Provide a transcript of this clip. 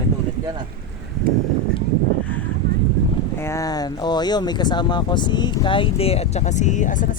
Ulit yan ah. Ayan. Oh, yun, may kasama ako si Kaide at saka si, asa na?